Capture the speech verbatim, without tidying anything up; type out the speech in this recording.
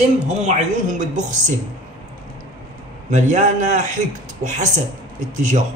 هم عيونهم بتبخ سم، مليانة حقد وحسد اتجاههم.